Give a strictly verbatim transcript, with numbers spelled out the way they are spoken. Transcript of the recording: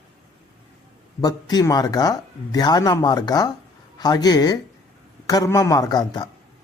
ಭಕ್ತಿ ಮಾರ್ಗ, ಧ್ಯಾನ ಮಾರ್ಗ, ಹಾಗೆ ಕರ್ಮ ಮಾರ್ಗ ಅಂತ.